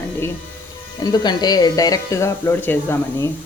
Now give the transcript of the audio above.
అండి, ఎందుకంటే డైరెక్ట్గా అప్లోడ్ చేద్దామని.